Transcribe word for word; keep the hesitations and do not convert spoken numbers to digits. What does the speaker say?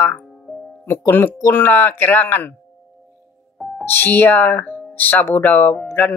Mukun-mukunna kerangan sia sabuda-budan.